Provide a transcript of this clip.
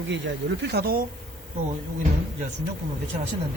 여기 이제 연료 필터도 또 여기는 이제 순정품으로 교체를 하셨는데.